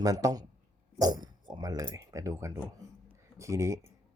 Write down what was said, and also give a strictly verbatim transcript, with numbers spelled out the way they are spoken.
มันต้อง ออกมาเลย ไปดูกันดู ทีนี้